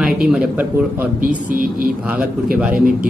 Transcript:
MIT Muzaffarpur और BCE Bhagalpur के बारे में।